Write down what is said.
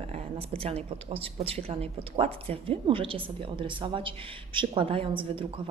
Na specjalnej podświetlanej podkładce. Wy możecie sobie odrysować, przykładając.